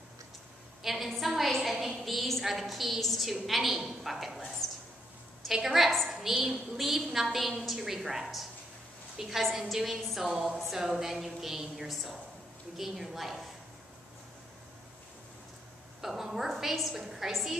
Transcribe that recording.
And in some ways, I think these are the keys to any bucket list. Take a risk. Leave nothing to regret. Because in doing so then you gain your soul. You gain your life. But when we're faced with crises,